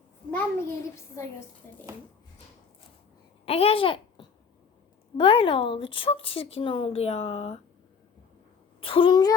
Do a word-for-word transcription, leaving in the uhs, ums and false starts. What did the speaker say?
Ben mi gelip size göstereyim. Arkadaşlar, böyle oldu. Çok çirkin oldu ya. Turuncu.